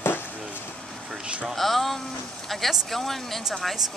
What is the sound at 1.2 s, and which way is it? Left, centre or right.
Speech, right.